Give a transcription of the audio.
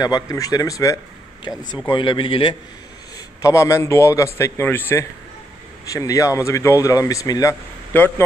Baktı müşterimiz ve kendisi bu konuyla bilgili. Tamamen doğalgaz teknolojisi. Şimdi yağımızı bir dolduralım, bismillah. 4.